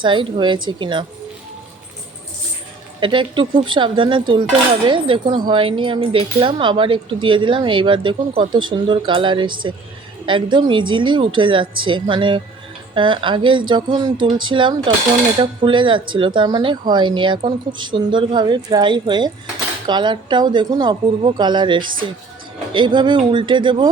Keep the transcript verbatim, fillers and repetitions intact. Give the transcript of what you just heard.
Side হয়েছে কিনা। এটা একটু খুব সাবধানে তুলতে হবে। দেখুন হয়নি, আমি দেখলাম, আবার একটু দিয়ে দিলাম। এইবার দেখুন কত সুন্দর কালার এসছে, একদম ইজিলি উঠে যাচ্ছে। মানে আগে যখন তুলছিলাম তখন এটা খুলে যাচ্ছিল, তার মানে হয়নি। এখন খুব সুন্দরভাবে ফ্রাই হয়ে কালারটাও দেখুন অপূর্ব কালার এসছে। এইভাবে উল্টে দেব।